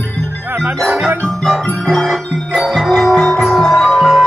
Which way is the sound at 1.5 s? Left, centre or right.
Centre.